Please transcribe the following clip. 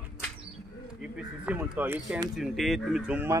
ही PCC म्हणतो ही 10 सिंटी तुमी जुम्मान.